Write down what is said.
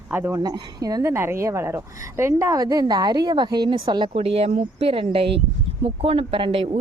அது ஒன்று. இது வந்து நிறைய வளரும். ரெண்டாவது இந்த அரிய வகைன்னு சொல்லக்கூடிய முப்பிரண்டை, முக்கோண பிரண்டை,